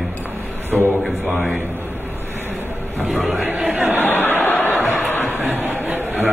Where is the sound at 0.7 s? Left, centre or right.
Right.